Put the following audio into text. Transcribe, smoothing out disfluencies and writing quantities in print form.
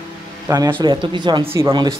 তো আমি আসলে এত কিছু আনছি বাংলাদেশ।